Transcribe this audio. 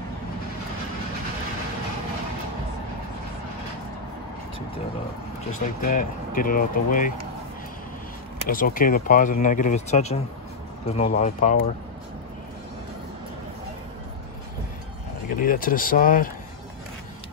Take that up just like that. Get it out the way. It's okay, the positive and negative is touching. There's no live power. You can leave that to the side.